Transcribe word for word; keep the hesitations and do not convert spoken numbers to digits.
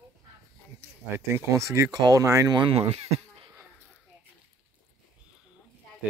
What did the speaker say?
Aí tem que conseguir call nine one one.